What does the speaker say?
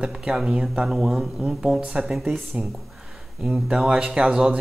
Até porque a linha está no 1.75. Então acho que as odds